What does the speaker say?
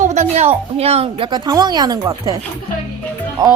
보다 그냥 약간 당황해 하는 것 같아.